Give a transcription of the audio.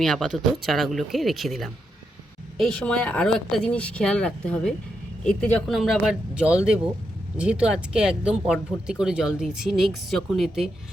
আমি আপাতত চারাগুলোকে রেখে দিলাম। এই সময় আরও একটা জিনিস খেয়াল রাখতে হবে, এতে যখন আমরা আবার জল দেব, যেহেতু আজকে একদম পট ভর্তি করে জল দিয়েছি, নেক্সট যখন এতে